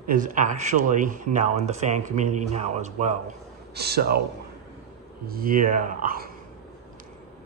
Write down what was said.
Is actually now in the fan community now as well. So, yeah.